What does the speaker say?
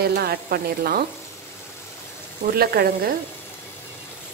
எல்லாம் ஆட் பண்ணிடலாம். உருளைக்கிழங்கு.